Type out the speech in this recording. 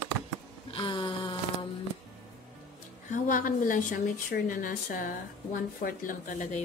Hawakan mo lang siya. Make sure na nasa 1/4 lang talaga.